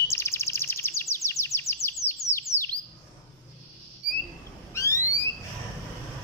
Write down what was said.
(no speech)